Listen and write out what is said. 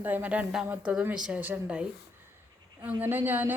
രണ്ടാമത്തതും വിശേഷം ഉണ്ടായി. അങ്ങനെ ഞാൻ.